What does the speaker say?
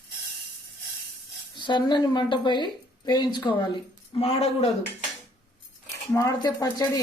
సన్నని మంటపై వేయించుకోవాలి, మాడకూడదు. మాడితే పచ్చడి.